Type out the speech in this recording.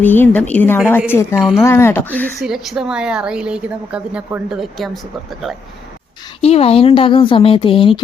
വീണ്ടും ഇതിനവിടെ വച്ചേക്കാവുന്നതാണ് കേട്ടോ. ഇനി സുരക്ഷിതമായ അറയിലേക്ക് നമുക്കതിനെ കൊണ്ടുവയ്ക്കാം സുഹൃത്തുക്കളെ. ഈ വൈനുണ്ടാക്കുന്ന സമയത്ത് എനിക്ക്